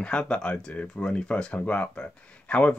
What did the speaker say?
Had that idea when he first kind of got out there. However,